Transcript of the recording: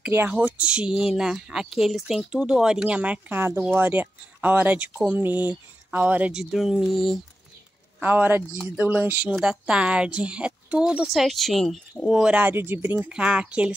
Criar rotina. Aqui eles têm tudo horinha marcada, a hora de comer, a hora de dormir, a hora do lanchinho da tarde, é tudo certinho. O horário de brincar, aqui eles